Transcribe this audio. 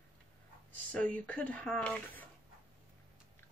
So you could have